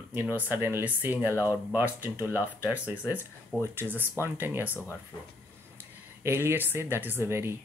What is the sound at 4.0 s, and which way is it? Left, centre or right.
Speech, right.